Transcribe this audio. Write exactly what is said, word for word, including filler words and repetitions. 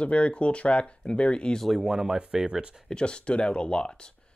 A very cool track and very easily one of my favorites. It just stood out a lot.